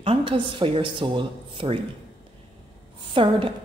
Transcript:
Anchors for Your Soul 3. Third